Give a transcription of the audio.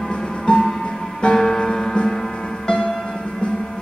(no speech)